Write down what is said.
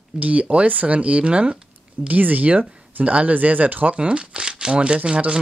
Die äußeren Ebenen, diese hier, sind alle sehr, sehr trocken und deswegen hat das